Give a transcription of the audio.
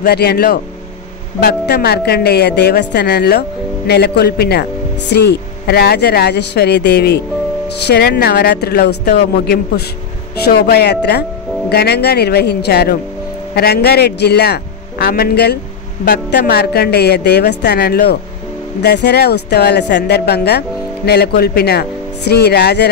ఆధ్వర్యంలో భక్త మార్కండేయ దేవస్థానంలో నెలకొల్పిన శ్రీ రాజరాజేశ్వరి దేవి శరన్నవరాత్రుల ఉత్సవ ముగింపు శోభాయాత్ర ఘనంగా నిర్వహించారు. రంగారెడ్డి జిల్లా అమన్గల్ భక్త మార్కండేయ దేవస్థానంలో దసరా ఉత్సవాల సందర్భంగా నెలకొల్పిన శ్రీ.